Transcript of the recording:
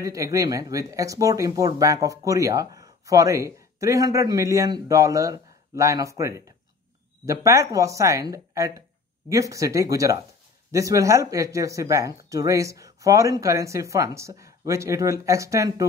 Agreement with Export-Import Bank of Korea for a $300 million line of credit. The pact was signed at Gift City, Gujarat. This will help HDFC Bank to raise foreign currency funds, which it will extend to